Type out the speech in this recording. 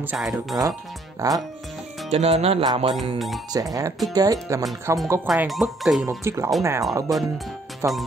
Xài được nữa. Đó. Cho nên là mình sẽ thiết kế là mình không có khoan bất kỳ một chiếc lỗ nào ở bên phần.